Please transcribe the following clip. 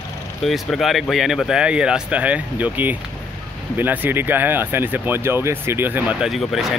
तो इस प्रकार एक भैया ने बताया ये रास्ता है जो कि बिना सीढ़ी का है, आसानी से पहुंच जाओगे, सीढ़ियों से माता जी को परेशानी।